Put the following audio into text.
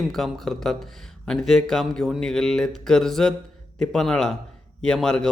काम करतात आणि ते काम घेऊन निघालेले आहेत कर्जत ते पन्हाळा या मार्गावर.